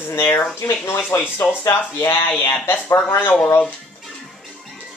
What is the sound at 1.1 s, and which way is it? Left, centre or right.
Speech, left.